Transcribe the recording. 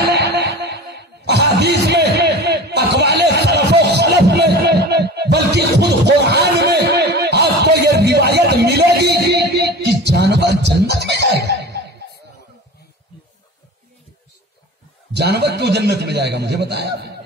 अहादीस में, अक़वाले सलफ़ व खलफ में, बल्कि खुद कुरान में आपको यह रिवायत मिलेगी कि जानवर जन्नत में जाएगा। जानवर क्यों जन्नत में जाएगा मुझे बताया?